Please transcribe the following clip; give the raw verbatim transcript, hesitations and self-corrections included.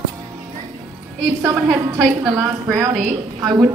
If someone hadn't taken the last brownie, I would.